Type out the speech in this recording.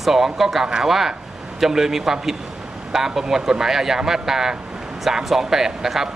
2ก็กล่าวหาว่าจำเลยมีความผิดตามประมวลกฎหมายอาญามาตรา 328 นะครับ